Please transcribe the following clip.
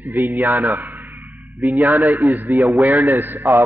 Viññāṇa. Viññāṇa is the awareness of